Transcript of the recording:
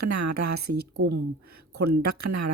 คนาราศีกุม คนลัคนา